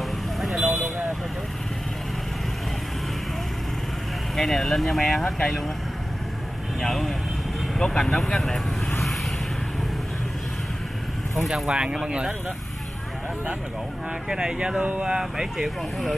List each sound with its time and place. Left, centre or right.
0.4 s vehicle: centre
4.4 s speech: centre
6.8 s speech: centre
11.3 s speech: centre
14.3 s speech: centre